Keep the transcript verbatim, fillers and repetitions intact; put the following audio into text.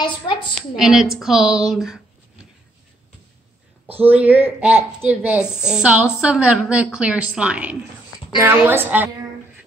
And it's called Clear Activated Salsa Verde Clear Slime. Now what's